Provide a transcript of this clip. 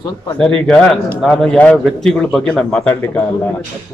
Sir, ಈಗ ನಾನು ಯಾವ ವ್ಯಕ್ತಿಗಳ ಬಗ್ಗೆ ನಾನು ಮಾತಾಡ್ಲಿಕ್ಕಾಗಲ್ಲ.